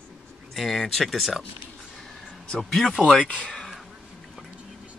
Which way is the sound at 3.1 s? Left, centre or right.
Left.